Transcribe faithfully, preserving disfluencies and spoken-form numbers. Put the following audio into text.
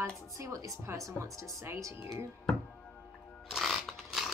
Let's see what this person wants to say to you.